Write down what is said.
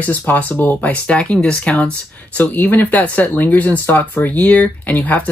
As possible by stacking discounts, so even if that set lingers in stock for a year and you have to